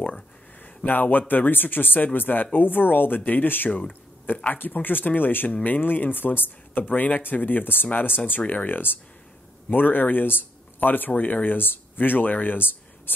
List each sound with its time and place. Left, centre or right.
0.8 s speech: left
8.4 s speech: left